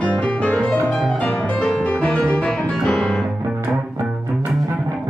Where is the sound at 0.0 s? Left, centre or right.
Centre.